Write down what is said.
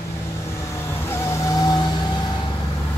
(no speech)